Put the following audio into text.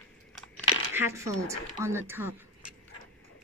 Headphones on the top.